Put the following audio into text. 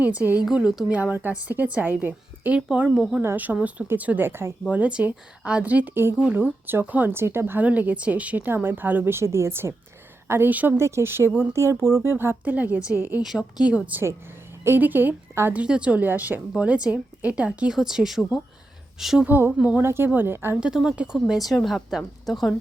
যে এইগুলো তুমি আমার কাছ থেকে চাইবে। এরপর মোহনা সমস্ত কিছু দেখায়, বলে যে আদ্রিত এগুলো যখন যেটা ভালো লেগেছে সেটা আমায় ভালোবেসে দিয়েছে। আর এইসব দেখে সেবন্তী আর পূরবী ভাবতে লাগে যে এইসব কি হচ্ছে। এইদিকে আদৃত চলে আসে, বলে যে এটা কি হচ্ছে শুভ? শুভ মোহনাকে বলে, আমি তো তোমাকে খুব ম্যাচিওর ভাবতাম। তখন।